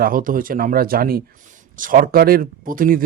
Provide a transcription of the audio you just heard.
আহত হয়েছেন। আমরা জানি সরকারের প্রতিনিধি।